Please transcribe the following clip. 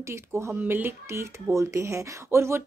Teeth को हम milk teeth बोलते हैं और वो।